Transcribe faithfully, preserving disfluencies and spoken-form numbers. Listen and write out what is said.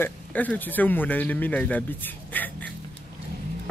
Est-ce que tu sais où mon ennemi là, il habite?